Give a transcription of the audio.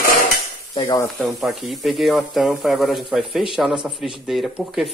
Pegar uma tampa aqui. Peguei uma tampa e agora a gente vai fechar nossa frigideira. Por que